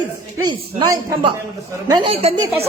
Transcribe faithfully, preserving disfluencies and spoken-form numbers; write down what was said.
Please, नाही, थांबा. नाही नाही त्यांनी कसं.